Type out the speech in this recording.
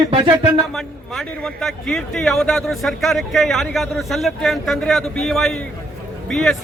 Budget ಅನ್ನ ಮಾಡಿರುವಂತ ಕೀರ್ತಿ ಯಾವುದಾದ್ರೂ ಸರ್ಕಾರಕ್ಕೆ ಯಾರಿಗಾದ್ರೂ ಸಲ್ಲುತ್ತೆ ಅಂತಂದ್ರೆ ಅದು BS.